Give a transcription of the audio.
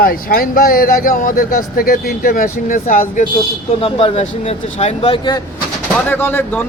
শাহিন ভাই এর আগে আমাদের কাছ থেকে তিনটে মেশিন নিয়েছে, আজকে চতুর্থ নাম্বার মেশিন নিয়েছে। শাহিন ভাইকে অনেক অনেক ধন্যবাদ।